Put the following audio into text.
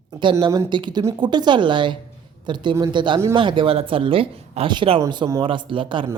त्यांना म्हणते की तुम्ही कुठं चाललाय? तर ते म्हणतात आम्ही महादेवाला चाललो आहे, आज श्रावण सोमवार असल्या कारणानं.